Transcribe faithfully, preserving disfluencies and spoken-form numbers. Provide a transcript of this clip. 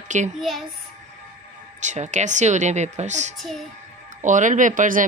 आपके? यस। अच्छा, कैसे हो रहे हैं पेपर्स? अच्छे। ओरल पेपर्स हैं?